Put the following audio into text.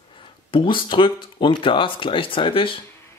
Boost drückt und Gas gleichzeitig.